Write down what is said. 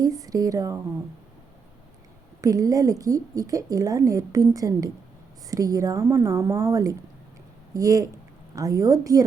శ్రీరామ్. పిల్లలకి ఇక ఇలా నేర్పించండి శ్రీరామ నామావళి. ఏ అయోధ్య.